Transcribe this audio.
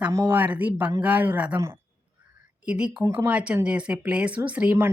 అమ్మవారిది బంగారు రథము. ఇది కుంకుమార్చన చేసే ప్లేసు.